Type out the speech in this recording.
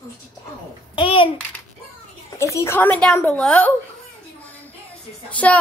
And if you comment down below, so.